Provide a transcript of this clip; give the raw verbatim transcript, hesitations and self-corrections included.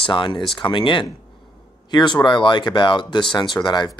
Sun is coming in. Here's what I like about this sensor that I've